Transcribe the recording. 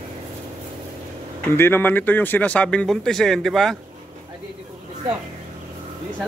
Hindi naman ito yung sinasabing buntis eh, di ba? Ay, di buntis to. Isa.